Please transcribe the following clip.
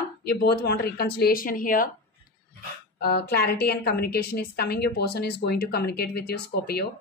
You both want reconciliation here. Clarity and communication is coming. Your person is going to communicate with you, Scorpio.